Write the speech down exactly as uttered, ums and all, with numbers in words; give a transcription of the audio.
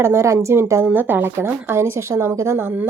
കിടന്ന ഒരു അഞ്ച് മിനിറ്റ് അതൊന്ന് തിളയ്ക്കണം. അതിനുശേഷം നമുക്കിത് നന്നായി.